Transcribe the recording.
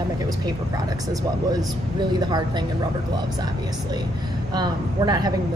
It was paper products is what was really the hard thing, and rubber gloves, obviously. We're not having